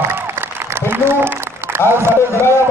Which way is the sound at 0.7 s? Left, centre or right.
Right.